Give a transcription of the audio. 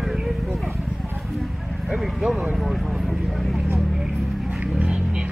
That means don't know.